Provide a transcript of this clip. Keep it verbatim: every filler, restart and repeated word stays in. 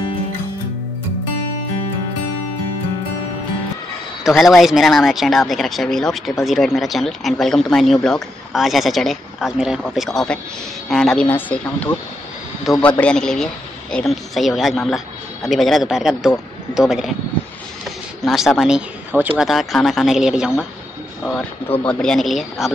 तो hello guys, मेरा नाम है अक्षय एंड आप देख रहे हैं Akshay vlogs triple zero eight मेरा channel and welcome to my new blog. आज है सैटरडे, आज मेरा ऑफिस का ऑफ है एंड अभी मैं सेक रहा हूँ धूप। धूप बहुत बढ़िया निकली हुई है, एकदम सही हो गया आज मामला। अभी बज रहा है दोपहर का दो दो बज रहे हैं। नाश्ता पानी हो चुका था, खाना खाने के लिए अभी जाऊँगा और धूप बहुत बढ़िया निकली है। आप।